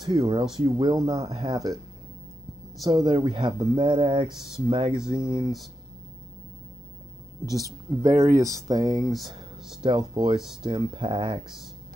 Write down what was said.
2, or else you will not have it. So there we have the Med-X, magazines, just various things, Stealthboy stim packs.